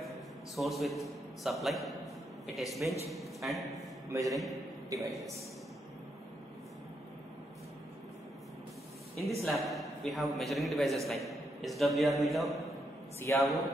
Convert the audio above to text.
Source with supply, a test bench and measuring devices. In this lab, we have measuring devices like SWR meter, CRO.